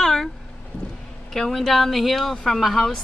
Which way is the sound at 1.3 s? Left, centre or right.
Centre.